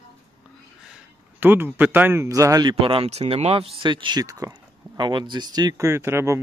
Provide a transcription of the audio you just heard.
Тут питань взагалі по рамці нема, все чітко. А от зі стійкою треба.